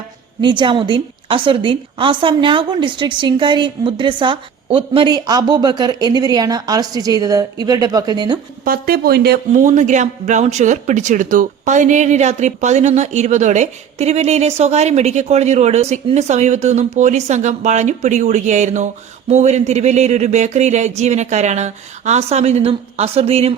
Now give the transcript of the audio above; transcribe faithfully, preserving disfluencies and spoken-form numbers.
Nizamuddin, Azharuddin, Assam Nagaon district Shinkari മുദ്രസ ഉത്മരി Abubakar എന്നിവരെയാണ് arrest ചെയ്തത്. ഇവരുടെ പക്കൽ നിന്നും പത്ത് പോയിന്റ് മൂന്ന് gram brown sugar പിടിച്ചെടുത്തു. പതിനേഴിന് രാത്രി പതിനൊന്ന് ഇരുപതോടെ തിരുവല്ലയിലെ സ്വകാര്യ medical college road സിഗ്നലിന് സമീപത്തു നിന്നും പോലീസ് സംഘം വളഞ്ഞു പിടികൂടുകയായിരുന്നു. മൂവരും തിരുവല്ലയിലെ ഒരു ബേക്കറിയിലെ ജീവനക്കാരാണ്. ആസാമിൽ നിന്നും അസറുദ്ദീനും.